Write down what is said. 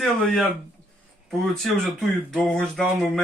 Я получив вже ту довгождану.